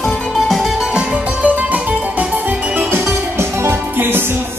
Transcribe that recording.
Και.